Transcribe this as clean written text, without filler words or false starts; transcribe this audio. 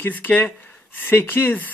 8K, 8.